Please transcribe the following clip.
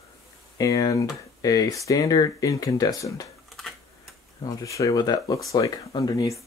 and a standard incandescent. I'll just show you what that looks like underneath.